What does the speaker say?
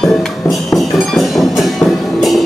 (no speech)